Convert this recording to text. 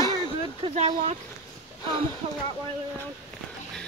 Are good because I walk a Rottweiler around.